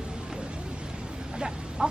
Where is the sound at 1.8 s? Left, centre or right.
Centre.